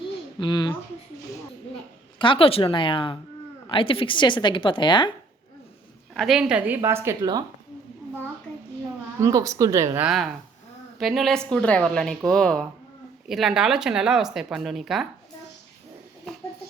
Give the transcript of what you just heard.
కాక్రోచ్లు ఉన్నాయా? అయితే ఫిక్స్ చేస్తే తగ్గిపోతాయా? అదేంటది బాస్కెట్లో? ఇంకొక స్క్రూ డ్రైవరా? పెన్నులే స్క్రూ డ్రైవర్లా నీకు? ఇట్లాంటి ఆలోచనలు ఎలా వస్తాయి పండు నీకా?